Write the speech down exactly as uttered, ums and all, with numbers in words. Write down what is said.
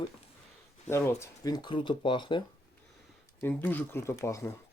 Народ, він круто пахне. Він дуже круто пахне.